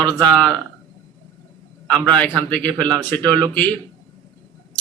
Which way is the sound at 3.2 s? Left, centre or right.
Centre.